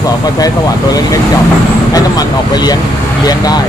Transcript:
2ก็ใช้สว่านตัวเล็กๆเจาะให้น้ำมันออกไปเลี้ยงได้